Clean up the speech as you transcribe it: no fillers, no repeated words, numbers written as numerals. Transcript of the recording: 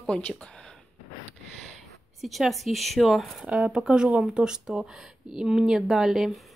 Флакончик. Сейчас еще покажу вам то, что мне дали.